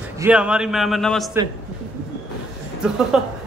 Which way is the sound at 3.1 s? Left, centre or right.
Centre.